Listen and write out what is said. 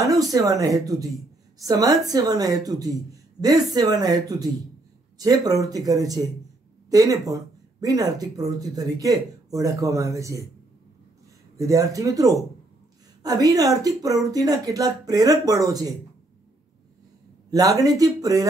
માનવ સેવાના હેતુથી, સમાજ સેવાના હેતુથી, દેશ સેવાના હેતુથી જે પ્રવૃત્તિ કરે છે તેને પણ બિન આર્થિક પ્રવૃત્તિ તરીકે ઓળખવામાં આવે છે. વિદ્યાર્થી મિત્રો, આ બિન આર્થિક પ્રવૃત્તિના કેટલાક પ્રેરક બળો છે. લાગણીથી પ્રેરા.